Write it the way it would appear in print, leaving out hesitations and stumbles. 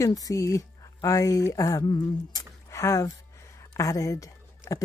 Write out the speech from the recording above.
You can see I have added a bit.